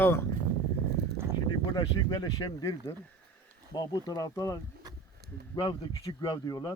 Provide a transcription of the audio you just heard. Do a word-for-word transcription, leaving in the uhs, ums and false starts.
Şimdi burası böyle Şemdil'dir. Bak bu tarafta da Güev'dir, küçük Güev diyorlar.